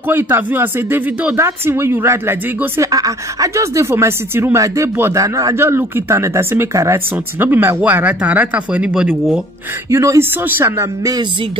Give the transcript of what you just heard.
Come interview and say, Davido, that thing when you write like this, he go say, I just dey for my city room, I dey bored, and I just look internet, I say make I write something. Not be my war I write for anybody war. You know, it's such an amazing.